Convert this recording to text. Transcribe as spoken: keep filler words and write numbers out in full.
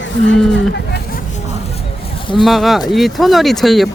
음. 엄마가 이 터널이 제일 예쁘.